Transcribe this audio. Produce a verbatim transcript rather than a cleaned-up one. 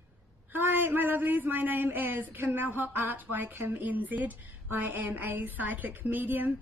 Hi, my lovelies. My name is Kim Melhop, Art by Kim N Z. I am a psychic medium.